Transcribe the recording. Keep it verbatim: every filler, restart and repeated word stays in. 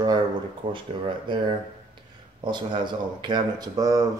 Dryer would of course go right there. Also has all the cabinets above.